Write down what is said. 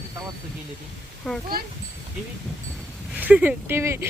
तवाच गेले ते. हा का? TV. TV.